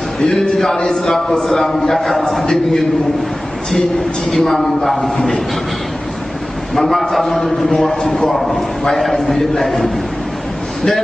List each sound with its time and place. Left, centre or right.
0.2 s a man's voice: centre
4.3 s a man's voice: centre
6.7 s a man's voice: centre